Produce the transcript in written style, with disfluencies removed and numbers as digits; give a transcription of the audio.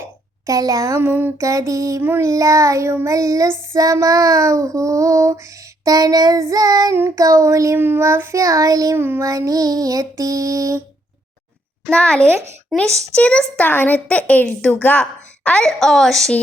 കലാമുൻ ഖദീമുൻ ലാ യുമല്ലു സമാഉഹു തനസ്സഅൻ ഖൗലിൻ വഫിഅലിൻ വനിയത്തി. 4. നിശ്ചിത സ്ഥാനത്ത് എഴുതുക. അൽ ഓഷി.